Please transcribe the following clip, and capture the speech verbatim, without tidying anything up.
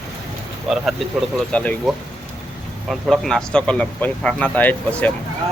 વરસાદ બી થોડો થોડો ચાલુ ગયો, પણ થોડોક નાસ્તો કરી લે, પછી ખાના થાય જ પછી એમ.